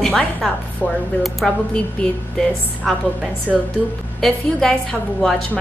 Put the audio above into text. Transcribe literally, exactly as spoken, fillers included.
My top four will probably be this Apple Pencil dupe. If you guys have watched my